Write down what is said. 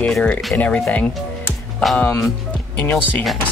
And everything. And you'll see here in a